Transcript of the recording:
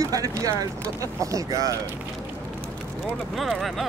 About to be high as fuck. Oh God. Roll the blunt up right now.